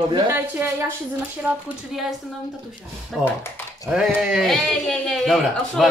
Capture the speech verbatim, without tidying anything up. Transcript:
Witajcie, ja siedzę na środku, czyli ja jestem nowym tatusiem. Tak, O. Ej, ej, ej. Ej, ej, ej, Dobra, ej.